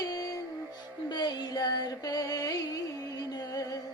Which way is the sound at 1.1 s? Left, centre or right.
Left.